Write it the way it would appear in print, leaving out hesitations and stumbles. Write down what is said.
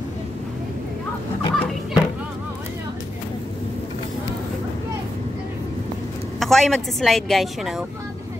Ako ay magsa-slide, guys, you know.